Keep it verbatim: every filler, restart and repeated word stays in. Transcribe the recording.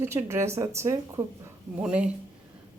কিছু ড্রেস আছে খুব মনে।